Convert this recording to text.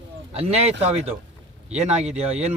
ಅನ್ಯಾಯ ಸಾವಿದು ಏನಾಗಿದೆಯೋ ಏನು.